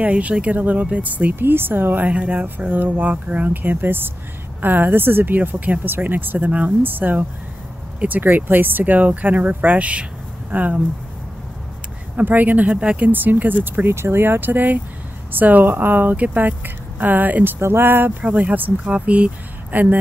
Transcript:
I usually get a little bit sleepy, so I head out for a little walk around campus. This is a beautiful campus right next to the mountains, so it's a great place to go kind of refresh. I'm probably going to head back in soon because it's pretty chilly out today. So I'll get back into the lab, probably have some coffee, and then